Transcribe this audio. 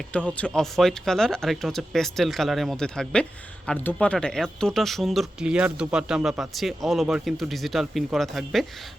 একটা হচ্ছে off white colour আর একটা হচ্ছে পেস্টেল কালারের মধ্যে থাকবে। আর দুপাটাটা এতটা সুন্দর ক্লিয়ার দুপাট্টা আমরা পাচ্ছি, অল ওভার কিন্তু ডিজিটাল প্রিন্ট করা থাকবে।